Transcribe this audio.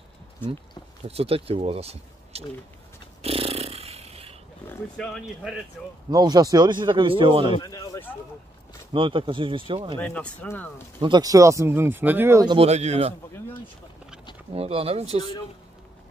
Hm? Tak co teď, ty vole, zase? Oficiální herec, jo? No už asi jo, když jsi takhle vystěhovaný. Ne, ale No tak to jsi vystěhovaný. Ne, nasraná. No tak se já jsem nedivil, nebo nedivil. Já jsem fakt neudělal nic špatného. No to já nevím, co.